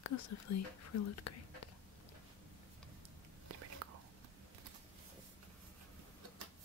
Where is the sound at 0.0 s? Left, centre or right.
Left.